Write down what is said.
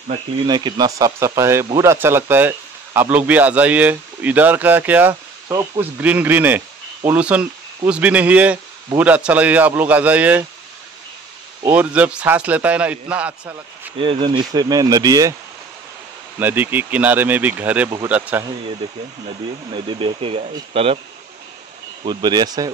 कितना क्लीन है, कितना साफ सफाई है, बहुत अच्छा लगता है। आप लोग भी आ जाइए। इधर का क्या सब कुछ ग्रीन ग्रीन है, पोल्यूशन कुछ भी नहीं है, बहुत अच्छा लगेगा, आप लोग आ जाइए। और जब सांस लेता है ना इतना अच्छा लगता है। ये जो नीचे में नदी है, नदी के किनारे में भी घर है, बहुत अच्छा है। ये देखिए नदी है, नदी बह के गया इस तरफ, बहुत बढ़िया से।